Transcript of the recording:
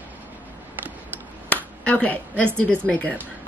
Okay, let's do this makeup.